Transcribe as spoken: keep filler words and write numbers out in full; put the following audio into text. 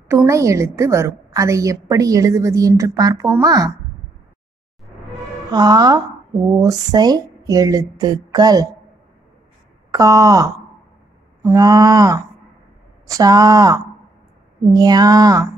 துணை எழுத்து வரும். அதை எப்படி எழுதுவது என்று பார்ப்போமா? ஆ ஓசை எழுத்துக்கள்: கா, ஙா, சா, ஞா.